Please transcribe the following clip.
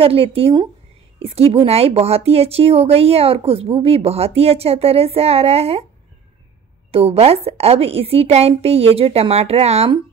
कर लेती हूँ। इसकी भुनाई बहुत ही अच्छी हो गई है और खुशबू भी बहुत ही अच्छा तरह से आ रहा है। तो बस अब इसी टाइम पे ये जो टमाटर आम